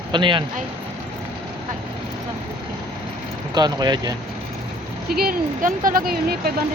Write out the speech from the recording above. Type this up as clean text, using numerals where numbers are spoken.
Ano yan? Ay. Ay, Magkano kaya dyan? Sige, ganun talaga yun eh. 500.